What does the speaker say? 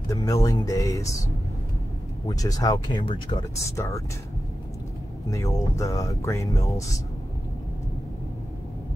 The milling days, which is how Cambridge got its start in the old grain mills.